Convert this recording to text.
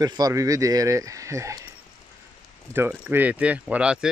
Per farvi vedere, vedete, guardate.